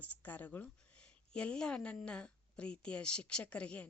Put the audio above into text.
ನಮಸ್ಕಾರಗಳು. ಎಲ್ಲ ನನ್ನ ಪ್ರೀತಿಯ ಶಿಕ್ಷಕರಿಗೆ.